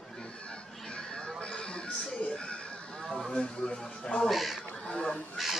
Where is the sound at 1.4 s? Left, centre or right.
Left.